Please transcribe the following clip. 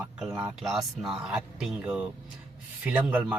ಮಕ್ಕಳನ್ನ, ಕ್ಲಾಸ್ನ, ಆ್ಯಕ್ಟಿಂಗು, ಫಿಲಮ್ಗಳು.